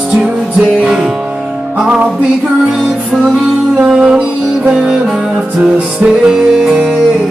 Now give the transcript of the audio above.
Today, I'll be grateful you don't even have to stay.